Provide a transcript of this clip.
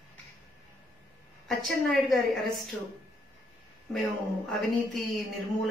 అచ్చెన్నాయుడు గారి అరెస్టు మేము అవినీతి నిర్మూలన.